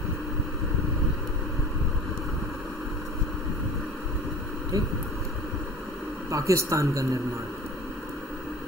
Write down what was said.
ठीक, पाकिस्तान का निर्माण।